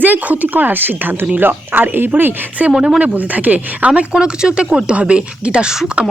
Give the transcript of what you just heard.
ক্ষতি করার সিদ্ধান্ত নিল। আর এই বলেই সে মনে মনে বলতে থাকে, আমাকে কোনো কিছু একটা করতে হবে, গীতার সুখ আমার।